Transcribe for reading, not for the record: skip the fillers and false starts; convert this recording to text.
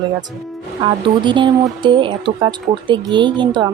গেছে। আর দুদিনের মধ্যে এত কাজ করতে গিয়েই কিন্তু।